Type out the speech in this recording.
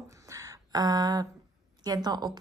Jedno.